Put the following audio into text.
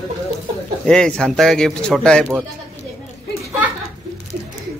ए, Santa का gift छोटा है बहुत।